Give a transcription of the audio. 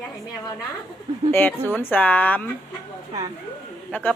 อย่าให้แม่เว้านะ 803 ค่ะ แล้วก็